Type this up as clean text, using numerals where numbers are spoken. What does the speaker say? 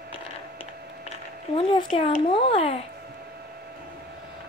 I wonder if there are more.